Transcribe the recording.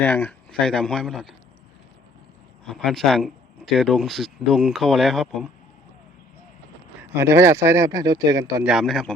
ยงใส่ตามห้อยมาหลอด พันสร้างเจอดงดงเข้าแล้วครับผม เดี๋ยวขยับใส่นะครับนะเดี๋ยวเจอกันตอนยามนะครับผม